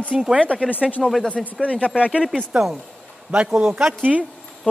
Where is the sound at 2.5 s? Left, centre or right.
Right.